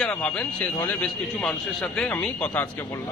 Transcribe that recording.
যারা ভাবেন সে ধরনের বেশ কিছু মানুষের সাথে আমি কথা আজকে বললাম।